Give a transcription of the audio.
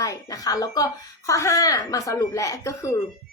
นะคะ แล้วก็ข้อ 5 มาสรุปแล้วก็คือ